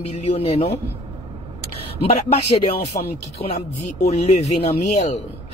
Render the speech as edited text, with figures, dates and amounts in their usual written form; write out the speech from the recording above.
Milyonè non. M pa t ap mache dèyè yon fanm ki konn ap di o leve nan myèl.